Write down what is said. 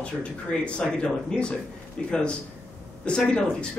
To create psychedelic music, because the psychedelic experience.